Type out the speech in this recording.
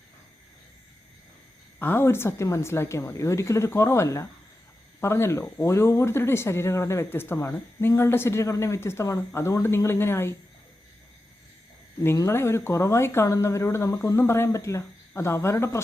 ആ ഒരു സത്യം മനസ്സിലാക്കിയാൽ മതി. ഇതൊരിക്കലും ഒരു കുറവല്ല. പറഞ്ഞല്ലോ, ഓരോരുത്തരുടെയും ശരീരഘടന വ്യത്യസ്തമാണ്, നിങ്ങളുടെ ശരീരഘടന വ്യത്യസ്തമാണ്. അതുകൊണ്ട് നിങ്ങളിങ്ങനെ ആയി. നിങ്ങളെ ഒരു കുറവായി കാണുന്നവരോട് നമുക്കൊന്നും പറയാൻ പറ്റില്ല. അത് അവരുടെ പ്രശ്നം.